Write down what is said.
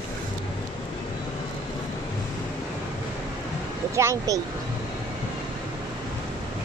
The giant baby.